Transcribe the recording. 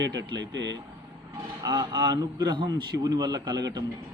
ఉండేటట్లయితే ఆ అనుగ్రహం శివుని వల్ల కలగటము.